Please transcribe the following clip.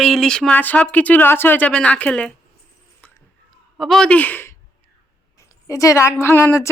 ইলিশ মাছ সব কিছু লস হয়ে যাবে না খেলে। ও বৌদি, এই যে রাগ ভাঙানোর।